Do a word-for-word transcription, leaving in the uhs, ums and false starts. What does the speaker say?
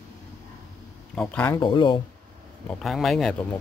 Một tháng tuổi luôn, một tháng mấy ngày tuổi, một.